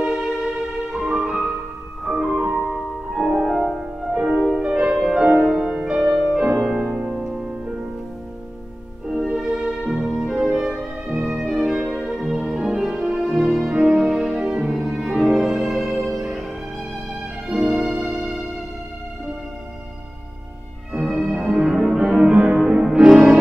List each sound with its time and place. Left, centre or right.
0.0 s music: centre
4.1 s music: right
4.9 s music: centre
9.2 s music: centre
17.5 s music: centre
20.9 s music: centre